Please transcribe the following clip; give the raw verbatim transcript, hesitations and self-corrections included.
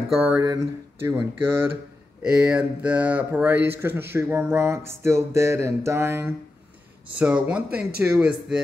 Garden, doing good. And the Porites Christmas tree worm rock, still dead and dying. So one thing too is that